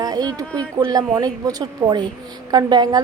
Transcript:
এইটুকুই করলাম অনেক বছর পরে, কারণ ব্যাঙ্গালোর।